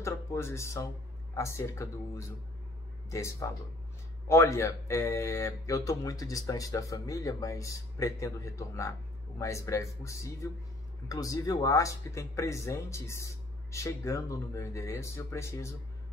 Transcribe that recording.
Outra posição acerca do uso desse valor. Olha, eu estou muito distante da família, mas pretendo retornar o mais breve possível. Inclusive, eu acho que tem presentes chegando no meu endereço e eu preciso